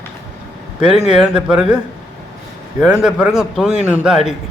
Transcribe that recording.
பெரியவங்க எழுந்த பிறகும் தூங்கின்னு இருந்தால் அடி.